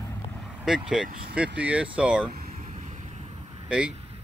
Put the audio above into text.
BigTex 50SR 8.